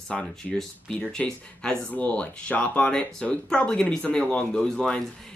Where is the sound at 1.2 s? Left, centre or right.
Left.